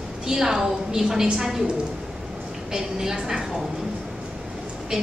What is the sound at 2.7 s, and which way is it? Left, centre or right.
Speech, centre.